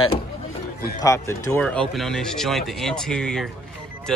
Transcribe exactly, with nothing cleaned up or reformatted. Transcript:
We pop the door open on this joint. The interior.